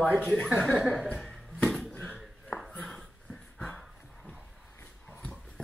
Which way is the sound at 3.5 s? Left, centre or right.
Centre.